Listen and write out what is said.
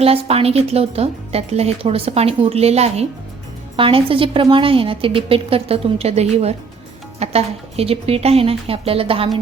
Glass पाणी घेतलं होतं, त्यातलं हे थोडंसं पाणी उरलेलं आहे. पाण्याचं जे प्रमाण आहे ना ते डिपेंड करतं तुमच्या दहीवर. आता हे जे पीठ आहे ना हे आपल्याला 10 मिनिटं.